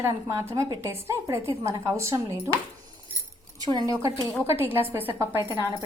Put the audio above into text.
మాత్రమే పెట్టేసిన. ఇప్పుడైతే ఇది మనకు అవసరం లేదు. చూడండి, ఒక టీ గ్లాస్ పెసరపప్పు అయితే.